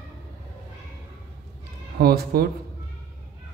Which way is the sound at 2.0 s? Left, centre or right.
Right.